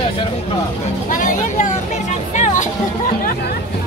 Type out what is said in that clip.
Para irme a dormir cansada.